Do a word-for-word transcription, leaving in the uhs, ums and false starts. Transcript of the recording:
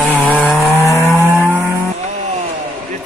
(no speech)